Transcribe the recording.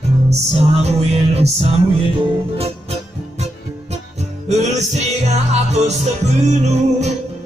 Samuel, Samuel, îl striga ato stăpânul.